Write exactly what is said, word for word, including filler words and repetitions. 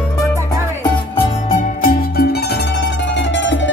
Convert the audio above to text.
No te acabes.